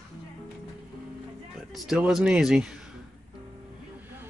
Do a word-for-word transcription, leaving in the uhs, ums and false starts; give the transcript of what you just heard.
But it still wasn't easy.